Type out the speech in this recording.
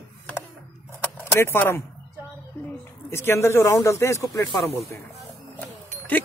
Platform, इसके अंदर जो राउंड डलते हैं इसको प्लेटफार्म बोलते हैं, ठीक।